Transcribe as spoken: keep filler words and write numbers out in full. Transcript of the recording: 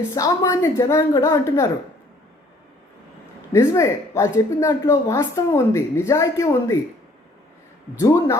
సామాన్య జనాంగడ అంటున్నారు. నిజమే, వాళ్ళు చెప్పిన దాంట్లో వాస్తవం ఉంది, నిజాయితీ ఉంది. జూన్.